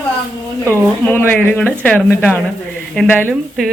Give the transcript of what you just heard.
ഓ, മൂന്ന് പേരും കൂടെ ചേർന്നിട്ടാണ്. എന്തായാലും.